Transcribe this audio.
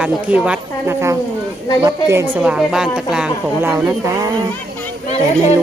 กันที่วัดนะคะ วัดแจ้งสว่างบ้านตะกลางของเรานะคะ แต่ไม่รู้